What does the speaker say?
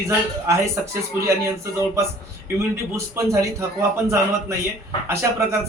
Result आहे successfully आणि यांचं जवळपास इम्युनिटी बूस्ट पण झाली, थकवा पण जाणवत नाहीये अशा प्रकारचा.